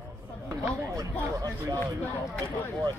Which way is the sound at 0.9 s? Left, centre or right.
Right.